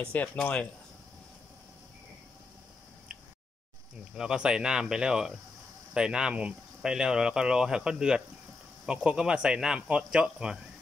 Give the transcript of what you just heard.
แซ่บน้อย เราก็ใส่น้ำไปแล้ว ใส่น้ำไปแล้วเราก็รอให้เขาเดือด บางคนก็ว่าใส่น้ำเอาะเจาะมา